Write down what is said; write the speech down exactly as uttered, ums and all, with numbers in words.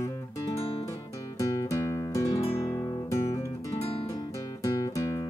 (no speech)